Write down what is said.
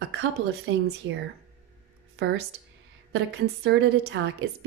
A couple of things here. First, that a concerted attack is